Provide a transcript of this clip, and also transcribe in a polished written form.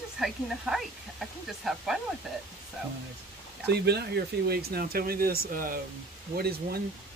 Just hiking to hike. I can just have fun with it. So, Nice. Yeah. So you've been out here a few weeks now. Tell me this: what is one